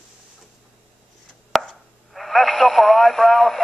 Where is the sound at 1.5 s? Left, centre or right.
Centre.